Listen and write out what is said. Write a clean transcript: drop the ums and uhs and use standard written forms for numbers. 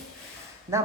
Да.